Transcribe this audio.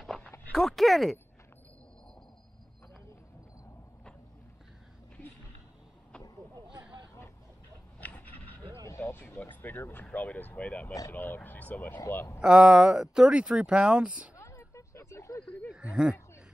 Go get it. Kelsey looks bigger, but she probably doesn't weigh that much at all because she's so much fluff. 33 pounds. That's actually pretty big.